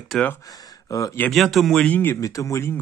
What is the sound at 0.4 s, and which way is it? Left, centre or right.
Speech, left.